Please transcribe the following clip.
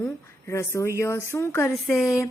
રસોઈયો શું કરશે?